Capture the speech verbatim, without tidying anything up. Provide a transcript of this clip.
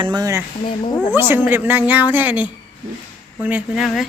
มือนะ แม่มือ อุ้ยเสียงเล็บนางยาวแท้นี่ มึงเนี่ยพี่น้องเอ้ย.